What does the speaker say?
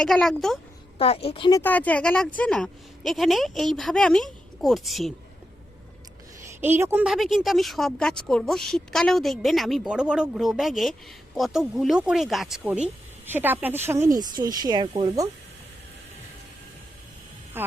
জায়গা লাগতো, তা এখানে তো আর জায়গা লাগছে না, এখানে এইভাবে আমি করছি। এইরকমভাবে কিন্তু আমি সব গাছ করব। শীতকালেও দেখবেন আমি বড় বড় গ্রো ব্যাগে কতগুলো করে গাছ করি, সেটা আপনাদের সঙ্গে নিশ্চয়ই শেয়ার করব।